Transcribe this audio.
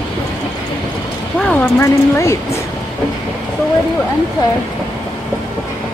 Wow, I'm running late. So where do you enter?